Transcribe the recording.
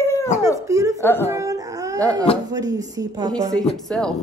His beautiful brown eyes. Uh-oh. What do you see, Papa? He see himself.